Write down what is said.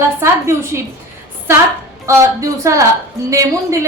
7 दिवशी 7 दिवसाला नेमून दिले.